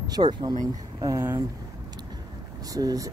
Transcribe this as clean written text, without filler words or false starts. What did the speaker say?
Short filming. This is